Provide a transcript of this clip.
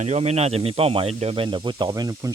ว่าไม่น่าจะมีเป้าหมายเดินไปเดี๋ยวพูดต่อไปพูด